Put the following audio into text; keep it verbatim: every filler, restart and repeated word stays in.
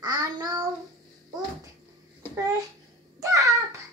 I know. Stop.